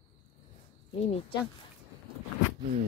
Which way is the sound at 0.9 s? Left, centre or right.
Left.